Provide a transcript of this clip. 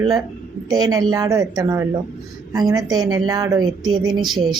തേൻ എല്ലായിടവും എത്തണമല്ലോ. അങ്ങനെ തേൻ എല്ലായിടവും എത്തിയതിന് ശേഷം.